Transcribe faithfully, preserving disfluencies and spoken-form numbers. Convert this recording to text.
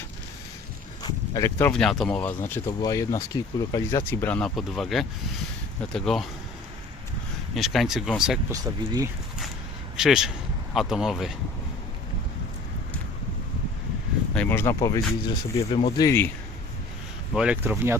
Elektrownia atomowa, znaczy to była jedna z kilku lokalizacji brana pod uwagę, dlatego mieszkańcy Gąsek postawili krzyż atomowy. No i można powiedzieć, że sobie wymodlili, bo elektrownia